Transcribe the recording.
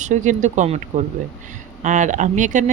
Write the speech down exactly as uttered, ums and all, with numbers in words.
কিন্তু কমেন্ট করবে। আর আমি এখানে।